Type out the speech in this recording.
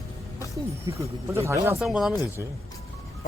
학생이 있을 걸. 혼자 다니는 학생분 하면 되지.